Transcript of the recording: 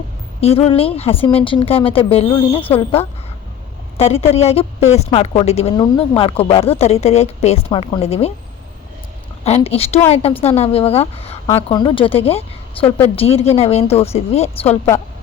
ಈರುಳ್ಳಿ, ಹಸಿಮೆಣ್ಸಿನ್ಕಾಯಿ ಮತ್ತು ಬೆಳ್ಳುಳ್ಳಿನ ಸ್ವಲ್ಪ ತರಿ ತರಿಯಾಗಿ ಪೇಸ್ಟ್ ಮಾಡ್ಕೊಂಡಿದ್ದೀವಿ. ನುಣ್ಣಗೆ ಮಾಡ್ಕೋಬಾರ್ದು, ತರಿ ತರಿಯಾಗಿ ಪೇಸ್ಟ್ ಮಾಡ್ಕೊಂಡಿದ್ದೀವಿ. ಆ್ಯಂಡ್ ಇಷ್ಟು ಐಟಮ್ಸ್ನ ನಾವಿವಾಗ ಹಾಕ್ಕೊಂಡು, ಜೊತೆಗೆ ಸ್ವಲ್ಪ ಜೀರಿಗೆ ನಾವೇನು ತೋರಿಸಿದ್ವಿ, ಸ್ವಲ್ಪ.